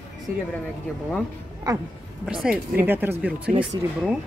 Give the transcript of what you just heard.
Серебряная где была? А, бросай, ребята разберутся. На серебро.